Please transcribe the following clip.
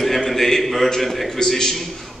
M&A, merger and acquisition.